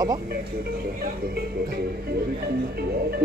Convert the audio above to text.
Apa?